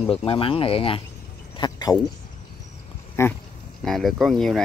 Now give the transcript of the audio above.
Được may mắn này cả nhà, thất thủ ha. Nè, được có nhiêu nè.